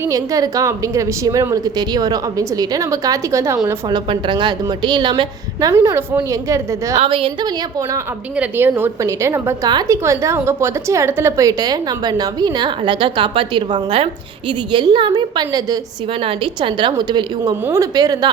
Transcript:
எங்கே இருக்கான் அப்படிங்கிற விஷயமே நம்மளுக்கு தெரிய வரும் அப்படின்னு சொல்லிட்டு நம்ம கார்த்திக் வந்து அவங்கள ஃபாலோ பண்ணுறாங்க. அது மட்டும் இல்லாமல் நவீனோட ஃபோன் எங்கே இருந்தது, அவன் எந்த வழியாக போனான் அப்படிங்கிறதையும் நோட் பண்ணிட்டு நம்ம கார்த்திக் வந்து அவங்க புதைச்ச இடத்துல போயிட்டு நம்ம நவீனை அழகாக காப்பாற்றிடுவாங்க. இது எல்லாமே பண்ணது சிவனாண்டி, சந்திரா, முத்துவேல் இவங்க 3 பேரும் தான்.